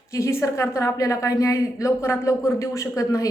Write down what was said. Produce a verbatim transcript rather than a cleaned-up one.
की ही सरकार तर आपल्याला काही न्याय लवकरात लवकर देऊ शकत नाही.